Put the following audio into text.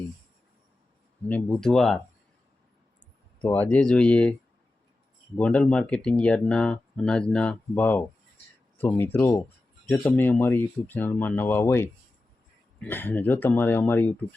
અને બુધવાર. તો આજે જોઈએ ગોંડલ માર્કેટિંગ યાર્ડના અનાજના ભાવ. તો મિત્રો, જો તમે અમારી યુટ્યુબ ચેનલમાં નવા હોય અને જો તમારે અમારી યુટ્યુબ